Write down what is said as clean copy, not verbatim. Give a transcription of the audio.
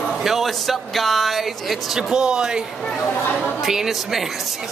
Yo, what's up, guys? It's your boy, Penis Man.